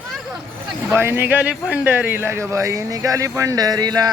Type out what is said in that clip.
बाई निघाली पंढरीला ग बाई निघाली पंढरीला.